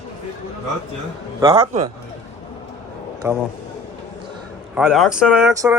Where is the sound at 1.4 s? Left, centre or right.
Centre.